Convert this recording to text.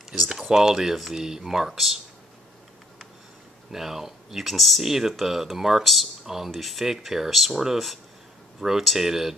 Is the quality of the marks. Now, you can see that the marks on the fake pair are sort of rotated.